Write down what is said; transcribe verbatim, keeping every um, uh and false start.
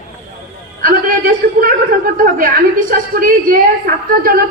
আমাদের এই দেশকে পুনর্গঠন করতে হবে। আমি বিশ্বাস করি যে ছাত্র জনতা।